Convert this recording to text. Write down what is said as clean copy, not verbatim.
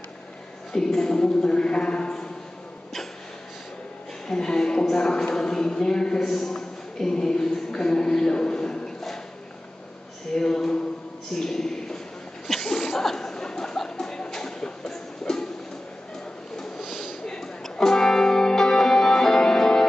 Die ten onder gaat. En hij komt erachter dat hij nergens in heeft kunnen geloven. Dat is heel zielig.